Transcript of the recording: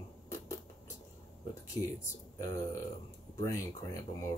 With the kids, brain cramp. I'm over.